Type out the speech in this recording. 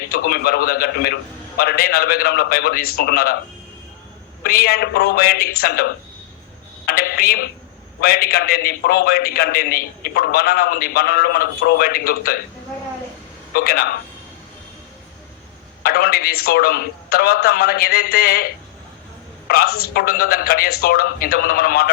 ఎత్తుకు మీ బరువు తగ్గట్టు మీరు పర్ డే 40 గ్రాముల ఫైబర్ తీసుకుంటున్నారా? Pre and probiotics అంటాం. అంటే ప్రీ బయోటిక్ అంటే ఏంది, ప్రోబయోటిక్ అంటే ఏంది? ఇప్పుడు బనానా ఉంది, బనానాలో మనకు ప్రోబయోటిక్ దొరుకుతుంది, ఓకేనా? అటువంటి తీసుకోవడం. తర్వాత మనకి ఏదైతే ప్రాసెస్ ఫుడ్ ఉందో దాన్ని కట్ చేసుకోవడం. ఇంతకుముందు మనం.